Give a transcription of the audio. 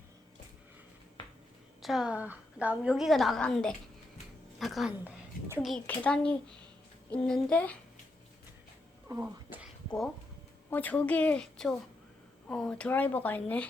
자, 그 다음 여기가 나가는데 저기 계단이 있는데, 됐고, 저기 드라이버가 있네.